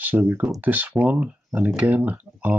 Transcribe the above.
So we've got this one, and again,